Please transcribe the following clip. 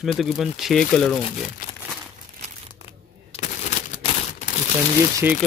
इसमें तकरीबन 6 कलर होंगे। ये 6।